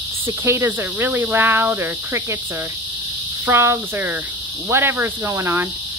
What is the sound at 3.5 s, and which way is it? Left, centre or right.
Speech, right.